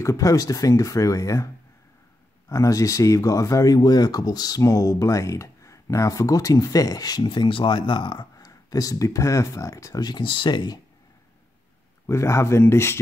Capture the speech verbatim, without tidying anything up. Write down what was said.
You could post a finger through here, and as you see, you've got a very workable small blade. Now for gutting fish and things like that, this would be perfect. As you can see, with it having this